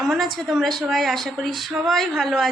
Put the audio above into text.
কেমন আছো তোমরা সবাই? আশা করি সবাই ভালো।